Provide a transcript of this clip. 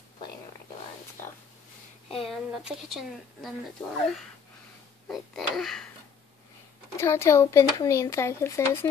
Plain and regular and stuff. And that's the kitchen, then the door. Right there. It's hard to open from the inside because there's